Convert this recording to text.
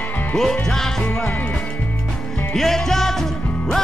Oh, that's right. Yeah, that's right.